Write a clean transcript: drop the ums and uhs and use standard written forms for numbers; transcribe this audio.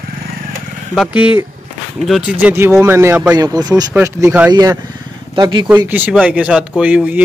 बाकी जो चीज़ें थी वो मैंने आप भाइयों को सुस्पष्ट दिखाई है, ताकि कोई किसी भाई के साथ कोई ये।